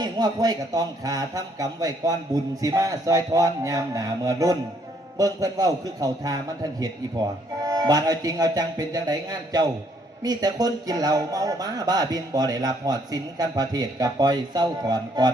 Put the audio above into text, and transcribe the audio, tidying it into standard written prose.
งัวควายก็ต้องขาทำกรรมไว้ก่อนบุญสิมาซอยทอนยามหนาเมื่อรุ่น เบิ่งเพิ่นเว้าคือเขาทามันทันเหตุอีพอบาดเอาจริงเอาจังเป็นจังไดงานเจ้า มีแต่คนกินเหล้าเมามาบ้าบินบ่ได้รับหอดสินกันประเทศกับปล่อยเศร้าถอนก่อน